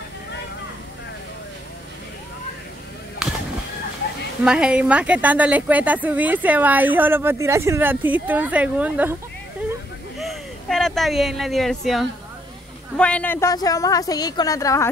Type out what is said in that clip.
Más que tanto les cuesta subirse, va ahí solo por tirarse un ratito, un segundo. Pero está bien la diversión. Bueno, entonces vamos a seguir con la trabajación.